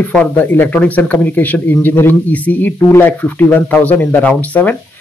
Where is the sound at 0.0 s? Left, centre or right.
Centre.